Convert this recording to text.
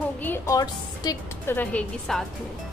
होगी और स्टिक रहेगी साथ में।